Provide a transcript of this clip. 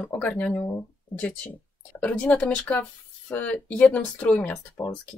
ogarnianiu dzieci. Rodzina ta mieszka w jednym z trójmiast Polski.